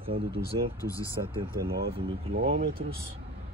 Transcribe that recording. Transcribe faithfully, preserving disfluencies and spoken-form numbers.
Duzentos e setenta e nove mil quilômetros.